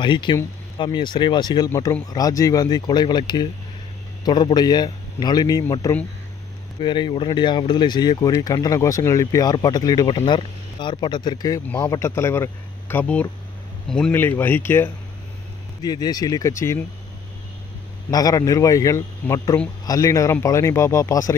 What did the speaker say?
வகிக்கும் இஸ்லாமிய சிறைவாசிகள் மற்றும் ராஜீவ்காந்தி கொலை வழக்கு தொடர்புடைய நளினி மற்றும் பேரை உடனடியாக விடுதலை செய்யக்கோரி கண்டன கோஷங்கள் எழுப்பி ஆர்ப்பாட்டத்தில் ஈடுபட்டனர். ஆர்ப்பாட்டத்திற்கு மாவட்ட தலைவர் கபூர் முன்னிலை வகிக்க இந்திய தேசிய லீக் கட்சியின் நகர நிர்வாகிகள் மற்றும் அல்லிநகரம் பழனி பாபா பாசறை.